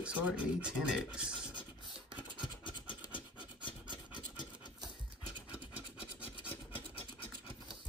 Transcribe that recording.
Or a 10X.